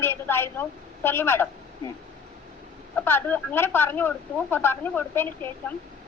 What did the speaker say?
ചെയ്തതായിരുന്നു Shirley madam. അപ്പൊ അത് അങ്ങനെ പറഞ്ഞു കൊടുത്തു. പറഞ്ഞു കൊടുത്തതിന് ശേഷം.